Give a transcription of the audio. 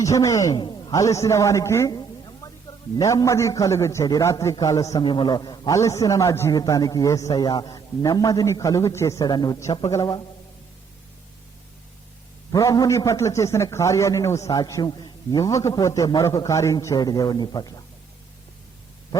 నిజమే, అలసిన వానికి నెమ్మది కలుగు చేయడు. రాత్రికాల సమయంలో అలసిన నా జీవితానికి యేసయ్య నెమ్మదిని కలుగు చేశాడని నువ్వు చెప్పగలవా? ప్రభు నీ పట్ల చేసిన కార్యాన్ని నువ్వు సాక్ష్యం ఇవ్వకపోతే మరొక కార్యం చేయడు దేవుడు నీ పట్ల.